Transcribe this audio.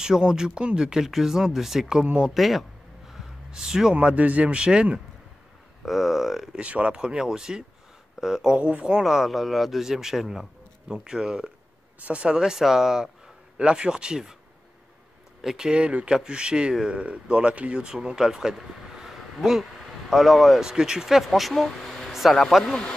Suis rendu compte de quelques-uns de ces commentaires sur ma deuxième chaîne et sur la première aussi, en rouvrant la deuxième chaîne là. Donc ça s'adresse à La Furtive, et qui est le capuché dans la Clio de son oncle Alfred. Bon, alors ce que tu fais, franchement, ça n'a pas de nom.